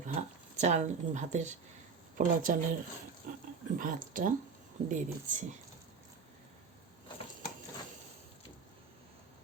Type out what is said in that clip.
চাল ভাতের পোলাও চালের ভাতটা দিয়ে দিচ্ছি।